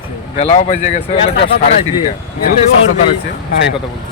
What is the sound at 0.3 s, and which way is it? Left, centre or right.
Speech, left.